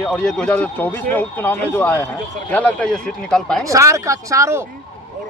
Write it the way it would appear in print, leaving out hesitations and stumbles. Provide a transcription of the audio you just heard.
और ये 2024 में उपचुनाव में जो आए हैं, क्या लगता है ये सीट निकाल पाएंगे? चार का चारों।